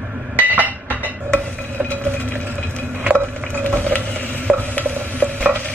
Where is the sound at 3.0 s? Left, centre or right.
Right.